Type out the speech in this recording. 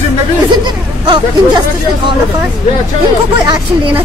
Isn't it injustice with all of us? इनको कोई action लेना।